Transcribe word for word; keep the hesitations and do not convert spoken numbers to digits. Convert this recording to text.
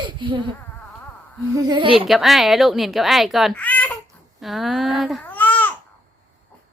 ดิ่นกับอ้ายอะลูกดิ่นกับอ้ายก่อน อ่า